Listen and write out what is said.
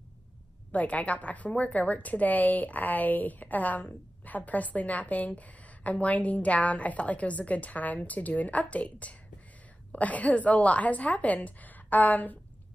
Like, I got back from work. I worked today. I have Presley napping. I'm winding down. I felt like it was a good time to do an update because a lot has happened.